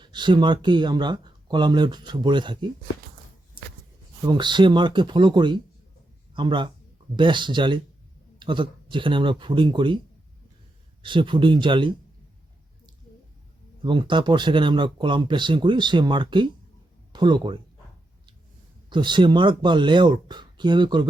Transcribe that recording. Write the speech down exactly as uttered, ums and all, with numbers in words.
সে মার্ককেই আমরা column layout বলে থাকি এবং সে মার্ককে ফলো করেই আমরা ব্যাস জালি, অর্থাৎ যেখানে আমরা ফুটিং করি সে ফুটিং জালি এবং তারপর সেখানে আমরা কলাম প্লেসিং করি, সে মার্ককেই ফলো করি। তো সে মার্ক বা লেআউট কীভাবে করবে?